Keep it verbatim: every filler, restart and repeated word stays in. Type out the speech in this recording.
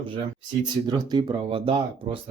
Вже всі ці дроти, провода просто.